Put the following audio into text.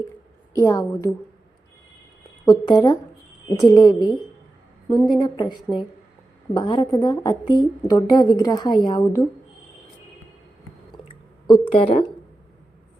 ಯಾವುದು? ಉತ್ತರ: ಜಿಲೇಬಿ. ಮುಂದಿನ ಪ್ರಶ್ನೆ, ಭಾರತದ ಅತಿ ದೊಡ್ಡ ವಿಗ್ರಹ ಯಾವುದು? ಉತ್ತರ.